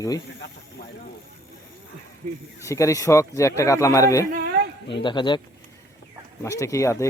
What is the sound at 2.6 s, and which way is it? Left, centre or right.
Speech, centre.